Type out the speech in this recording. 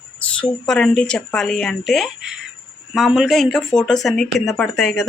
Super అండి చెప్పాలి అంటే. మామూలుగా ఇంకా ఫొటోస్ అన్నీ కింద పడతాయి కదా.